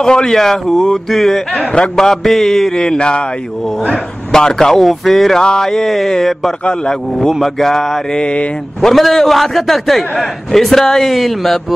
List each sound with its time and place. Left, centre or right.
0.0 s speech: centre
0.4 s a man's voice: centre
5.4 s speech: centre
6.6 s mantra: centre
7.4 s speech: centre
8.1 s mantra: left
8.8 s a man's voice: centre